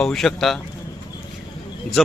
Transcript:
पाहू शकता.